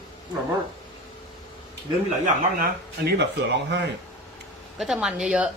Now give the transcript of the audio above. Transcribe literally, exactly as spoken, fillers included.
แบบว่าเลี้ยงมีหลายอย่างมากนะ อันนี้แบบเสือร้องไห้ ก็จะมันเยอะ